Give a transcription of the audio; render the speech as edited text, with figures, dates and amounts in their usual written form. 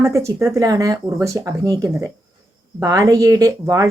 ചിത്രത്തിലാണ് ഉർവശി അഭിനയിക്കുന്നത്. ബാലയ്യയുടെ വാൾ.